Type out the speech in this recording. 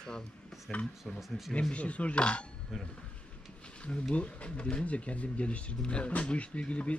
Sağ olun. Senin sormasına bir şey varsa Ben bir şey soracağım. Buyurun. Yani bu dediniz ya kendim geliştirdim yaptım. Bu işle ilgili bir